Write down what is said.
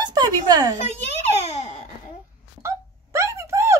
Baby Bird. Oh, yeah. Oh, Baby Bird.